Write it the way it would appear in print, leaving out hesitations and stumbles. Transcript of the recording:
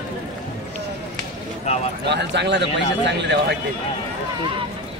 माल चांगला तर पैसे चांगले द्यावे लागते.